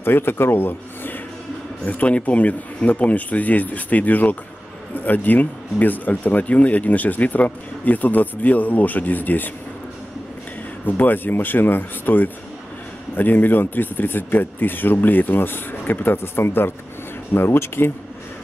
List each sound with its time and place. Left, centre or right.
0.0 s speech: left
1.9 s speech: left
10.9 s speech: left